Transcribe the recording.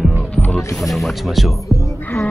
戻ってくるのを待ちましょう。は。